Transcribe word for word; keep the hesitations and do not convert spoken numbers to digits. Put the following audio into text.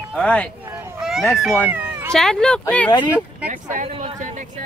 All right. Next one. Chad, look Are you ready? Next animal, Chad. Next.